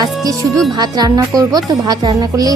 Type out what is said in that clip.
আজকে শুধু ভাত রান্না করব, তো ভাত রান্না করলেই।